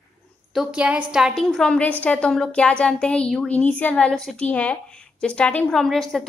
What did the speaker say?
तो क्या है, starting from rest है तो हम लोग क्या जानते हैं, you initial velocity है जो starting from rest है।